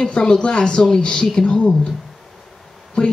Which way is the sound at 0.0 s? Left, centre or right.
Left.